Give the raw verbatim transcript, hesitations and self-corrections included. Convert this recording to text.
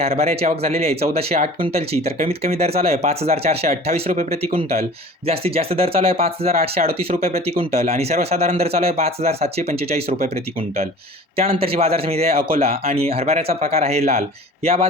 हरभऱ्याची आवक झालेली आहे चौदाशे आठ क्विंटलची. तर कमीत कमी दर चालू आहे पाच हजार चारशे अठ्ठावीस रुपये प्रति क्विंटल, जास्तीत जास्त दर चालू आहे पाच हजार आठशे अडतीस रुपये प्रति क्विंटल आणि सर्वसाधारण दर चालू आहे पाच हजार सातशे पंचेचाळीस रुपये प्रति क्विंटल. त्यानंतरची बाजार समिती आहे अकोला आणि हरभऱ्याचा प्रकार आहे लाल. या.